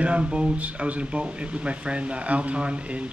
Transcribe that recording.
On boats. I was in a boat with my friend Alton in